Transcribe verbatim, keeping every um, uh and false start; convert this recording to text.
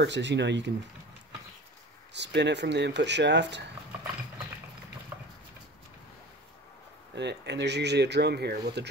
Works is, you know, you can spin it from the input shaft, and, it, and there's usually a drum here. What the